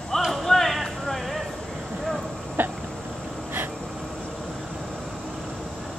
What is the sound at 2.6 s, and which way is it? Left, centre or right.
Cough, right.